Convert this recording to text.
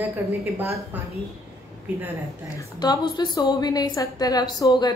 करने के बाद पानी पीना रहता है इसमें। तो आप उस पर सो भी नहीं सकते, अगर आप सो गए।